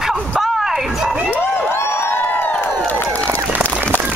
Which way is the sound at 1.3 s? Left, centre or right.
Left.